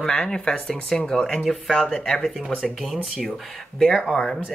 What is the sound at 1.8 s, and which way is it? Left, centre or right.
Speech, centre.